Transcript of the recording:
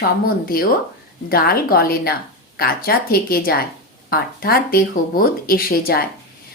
সম্বন্ধেও ডাল গলে না, কাঁচা থেকে যায়, অর্থাৎ দেহবোধ এসে যায়।